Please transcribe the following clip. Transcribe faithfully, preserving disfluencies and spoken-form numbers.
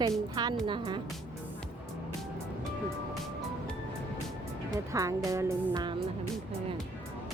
ซ็นทรัลนะคะ ในทางเดินริมน้ำนะคะเพื่อนๆ